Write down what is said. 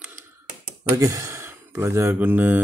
Okey, pelajar guna.